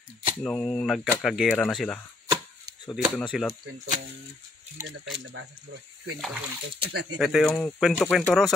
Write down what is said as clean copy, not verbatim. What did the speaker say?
Nung nagkakagera na sila. So dito na sila. Kwentong hindi na pa yung nabasa, bro. Kwento-kwento. Ito yung kwento-kwento raw.